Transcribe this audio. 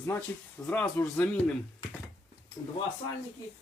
Значить, зразу ж замінимо два сальники.